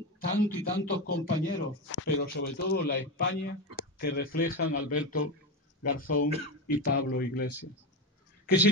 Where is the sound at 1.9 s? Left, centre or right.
Left.